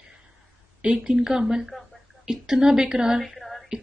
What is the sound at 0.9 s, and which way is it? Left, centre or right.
Speech, centre.